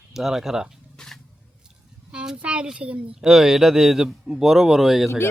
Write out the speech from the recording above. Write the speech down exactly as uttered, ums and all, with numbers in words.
দাঁড়া খারা। চাই দিছে কেমনি? ওই এটা দিয়ে যে বড় বড় হয়ে গেছে।